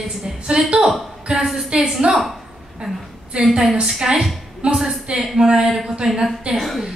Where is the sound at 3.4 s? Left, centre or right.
Centre.